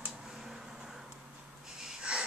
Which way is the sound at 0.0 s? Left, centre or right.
Centre.